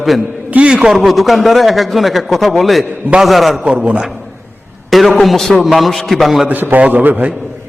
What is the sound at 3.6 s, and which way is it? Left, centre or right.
Speech, centre.